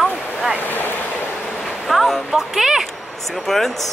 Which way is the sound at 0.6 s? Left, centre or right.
Left.